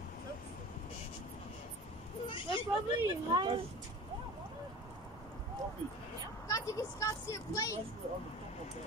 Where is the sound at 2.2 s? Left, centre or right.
Left.